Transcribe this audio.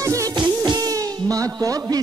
माँ को भी।